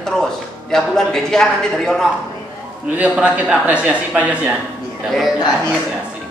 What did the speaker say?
Terus tiap bulan gajian nanti dari Yono. Dulu juga pernah kita apresiasi Pak Yos ya. Iya. Terakhir. Apresiasi.